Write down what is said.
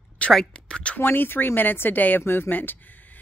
Try 23 minutes a day of movement.